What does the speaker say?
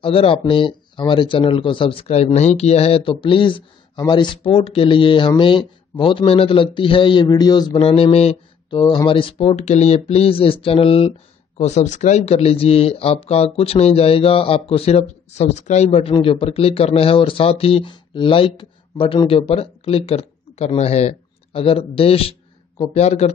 अगर आपने हमारे चैनल को सब्सक्राइब नहीं किया है तो प्लीज़ हमारी सपोर्ट के लिए, हमें बहुत मेहनत लगती है ये वीडियोस बनाने में, तो हमारी सपोर्ट के लिए प्लीज़ इस चैनल को सब्सक्राइब कर लीजिए। आपका कुछ नहीं जाएगा, आपको सिर्फ सब्सक्राइब बटन के ऊपर क्लिक करना है और साथ ही लाइक बटन के ऊपर क्लिक करना है। अगर देश को प्यार करते।